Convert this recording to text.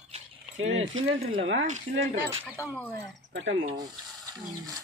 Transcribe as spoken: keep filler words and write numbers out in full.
Cylinder लवा, cylinder खत्म हो गया। खत्म हो।